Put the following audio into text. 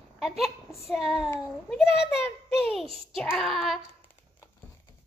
A pencil. Look at that face.